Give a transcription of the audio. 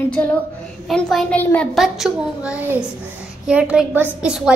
चलो and finally मैं बच चुका हूँ गाइस। ये ट्रिक बस इस वाले।